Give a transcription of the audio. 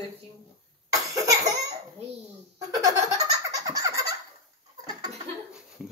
Ui.